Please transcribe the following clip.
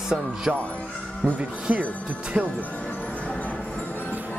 Son John moved it here to Tilden.